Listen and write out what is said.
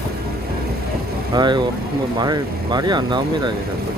아이고, 뭐 말이 안 나옵니다, 진짜.